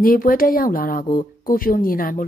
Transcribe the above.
နေပွဲတက်ရောက်လာတာကိုကိုဖြိုးမြင်နိုင်မို့။